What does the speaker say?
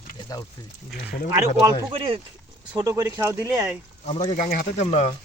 আরে অল্প করে ছোট করে খাওয়া দিলে। আমরা কি গাঙে হাতাইতাম না?